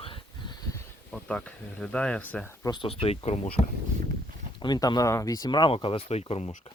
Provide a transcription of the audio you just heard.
Отак виглядає все. Просто стоїть кормушка. Він там на 8 рамок, але стоїть кормушка.